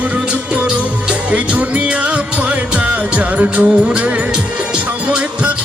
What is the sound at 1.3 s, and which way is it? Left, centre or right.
Music, right.